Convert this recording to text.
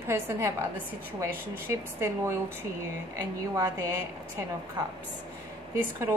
Person have other situationships, they're loyal to you and you are their Ten of Cups. This could